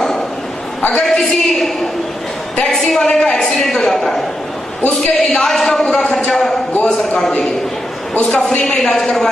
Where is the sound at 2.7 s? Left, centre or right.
Centre.